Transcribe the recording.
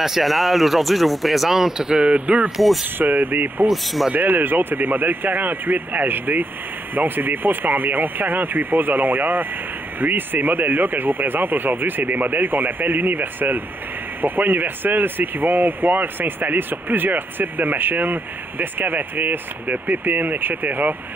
National. Aujourd'hui, je vous présente deux pouces, des pouces modèles. Les autres, c'est des modèles 48 HD. Donc, c'est des pouces qui ont environ 48 pouces de longueur. Puis, ces modèles-là que je vous présente aujourd'hui, c'est des modèles qu'on appelle universels. Pourquoi universels? C'est qu'ils vont pouvoir s'installer sur plusieurs types de machines, d'excavatrices, de pépines, etc.